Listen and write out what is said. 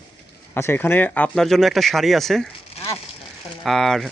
আচ্ছা, এখানে আপনার জন্য একটা শাড়ি আছে, আর।